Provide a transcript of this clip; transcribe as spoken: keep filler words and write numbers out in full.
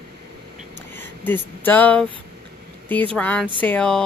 This Dove, these were on sale.